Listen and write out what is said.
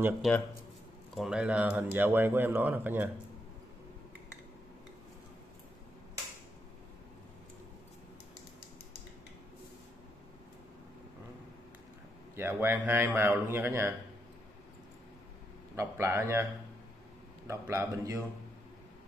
Nhật nha. Còn đây là hình dạ quang của em nó nè cả nhà. Dạ quang hai màu luôn nha cả nhà. Độc lạ nha, độc lạ Bình Dương.